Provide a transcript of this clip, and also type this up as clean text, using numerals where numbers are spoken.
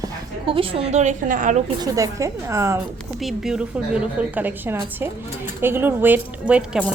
খুবই সুন্দর। এখানে আরও কিছু দেখেন, খুবই beautiful beautiful collection আছে। এগুলোর ওয়েট কেমন?